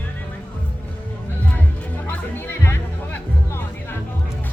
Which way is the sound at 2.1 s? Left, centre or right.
Left.